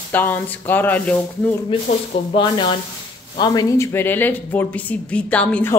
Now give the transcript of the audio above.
Տանձ, կառալյոկ, նուռ, մի խոսքով բանան, ամեն ինչ բերել էր, որպեսզի վիտամին։